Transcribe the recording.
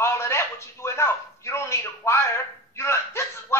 All of that, what you doing now? You don't need a choir. You don't. This is what.